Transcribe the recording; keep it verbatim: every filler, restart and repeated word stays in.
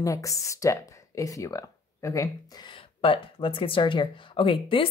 Next step, if you will. Okay, but let's get started here. Okay, this